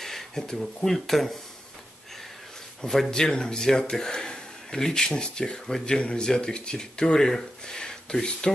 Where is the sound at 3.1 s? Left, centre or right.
Centre.